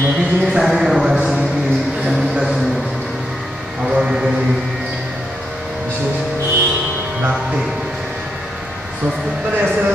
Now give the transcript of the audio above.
मोदीजींनी सांगितलं मगाशी की संगीताची आवड वगैरे विशेष लागते. संस्कृतमध्ये असं.